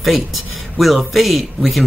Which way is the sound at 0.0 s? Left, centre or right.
Centre.